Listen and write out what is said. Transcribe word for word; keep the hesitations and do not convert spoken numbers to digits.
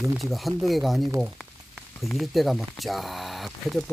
영지가 한두 개가 아니고 그 일대가 막 쫙 펴져.